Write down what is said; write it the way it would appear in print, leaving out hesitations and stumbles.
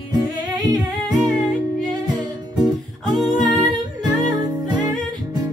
Yeah. Oh, out of nothing.